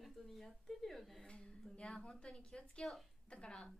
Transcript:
本当にやってるよね、本当に。いや、本当に気をつけよう。だから。